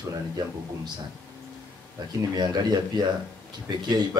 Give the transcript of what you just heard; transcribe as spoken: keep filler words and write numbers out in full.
Na ni jambo gumu sana, lakini nimeangalia pia kipekee.